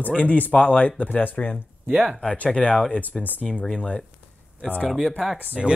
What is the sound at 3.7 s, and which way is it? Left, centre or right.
Speech, left.